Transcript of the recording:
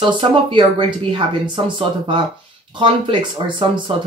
So some of you are going to be having some sort of a conflicts or some sort